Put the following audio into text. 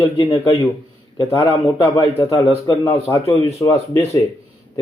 કહ્યું કે તારા મોટા ભાઈ તથા લશ્કરના સાચો વિશ્વાસ બેસે.